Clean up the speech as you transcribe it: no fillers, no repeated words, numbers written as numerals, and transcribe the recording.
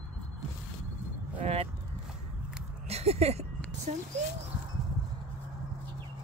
What? Something?